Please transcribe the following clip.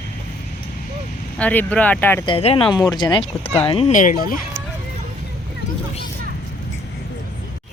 ಅವರಿಬ್ಬರು ಆಟ ಆಡ್ತಾಯಿದ್ರೆ ನಾವು ಮೂರು ಜನ ಇಲ್ಲಿ ಕುತ್ಕೊಂಡು ನೆರಳಲ್ಲಿ ಕೂತಿದ್ವಿ.